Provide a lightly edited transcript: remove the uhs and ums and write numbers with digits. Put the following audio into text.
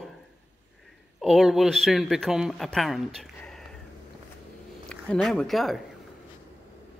All will soon become apparent. And there we go.